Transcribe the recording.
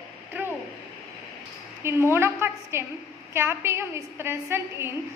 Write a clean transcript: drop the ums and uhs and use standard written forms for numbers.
True. In monocot stem, cambium is present in